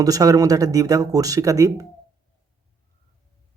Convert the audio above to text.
ভূমধ্যসাগরের মধ্যে একটা দ্বীপ দেখো, কর্সিকা দ্বীপ।